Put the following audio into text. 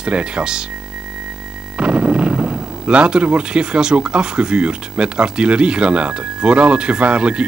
Strijdgas. Later wordt gifgas ook afgevuurd met artilleriegranaten, vooral het gevaarlijke